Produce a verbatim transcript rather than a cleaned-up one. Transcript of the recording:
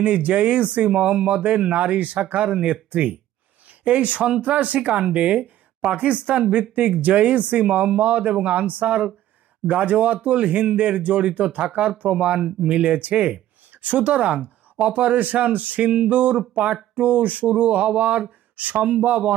তিনি জৈশ ই মোহাম্মদের নারী শাখার নেত্রী। এই সন্ত্রাসী কাণ্ডে পাকিস্তান ভিত্তিক জৈশ ই মোহাম্মদ এবং আনসার গাজওয়াতুল হিন্দের জড়িত থাকার প্রমাণ মিলেছে। সুতরাং অপারেশন সিন্দুর পার্ট টু শুরু হওয়ার সম্ভাবনা।